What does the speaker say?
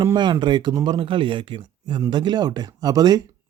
മാൻഡ്രേക്കെന്നും പറഞ്ഞ് കളിയാക്കിയാണ്. എന്തെങ്കിലും ആവട്ടെ. അപ്പോൾ അതേ.